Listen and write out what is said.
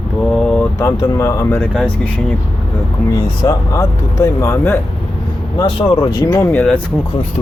Bo tamten ma amerykański silnik Cumminsa, a tutaj mamy naszą rodzimą mielecką konstrukcję.